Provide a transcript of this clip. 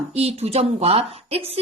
이 두 점과 x.